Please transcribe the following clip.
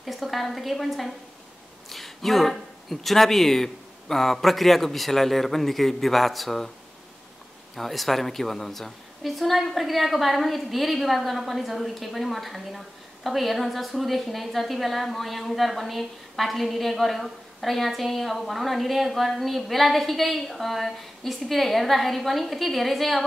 त्यस्तो कारण त केही पनि छैन। यो चुनावी प्रक्रियाको विषयलाई लिएर पनि निकै विवाद छ, यसबारेमा के भन्नुहुन्छ? यो चुनावी प्रक्रियाको बारेमा यति धेरै विवाद गर्नुपर्ने जरुरी केही पनि म ठान्दिनँ। तपाईँ हेर्नुहुन्छ सुरुदेखि नै जति बेला म यहाँ उम्मेदवार बन्ने पार्टीले निर्णय गर्यो र यहाँ चाहिँ अब भनौँ न निर्णय गर्ने बेलादेखिकै स्थितिलाई हेर्दाखेरि पनि यति धेरै चाहिँ अब।